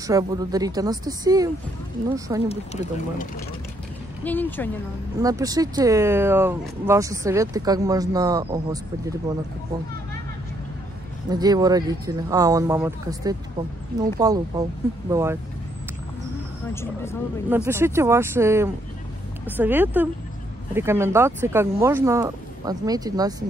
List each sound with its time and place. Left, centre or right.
0.0 s speech: centre
2.4 s speech: centre
4.2 s speech: centre
5.1 s speech: centre
11.2 s speech: centre
17.5 s speech: centre